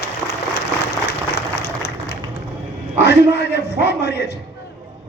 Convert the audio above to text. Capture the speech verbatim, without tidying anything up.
આજનો આજે ફોર્મ ભરીએ છીએ.